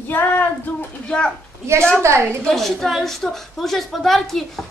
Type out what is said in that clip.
Я думаю, Я считаю или Я думаю? Считаю, что получать подарки.